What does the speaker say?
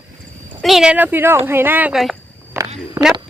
นี่แหละเนาะพี่น้อง ไฮ่นาก็นับ